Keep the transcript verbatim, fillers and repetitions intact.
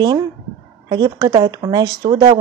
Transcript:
هجيب قطعة قماش سودا.